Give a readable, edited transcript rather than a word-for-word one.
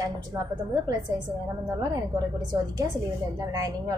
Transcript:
549. Plus size വേണമെന്നുള്ളവർ enquiry കൂടി ചോദിക്കുക. സ്ലീവിലെല്ലാം lining.